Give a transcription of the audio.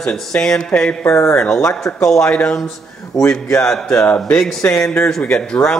And sandpaper and electrical items. We've got big sanders, we got drum.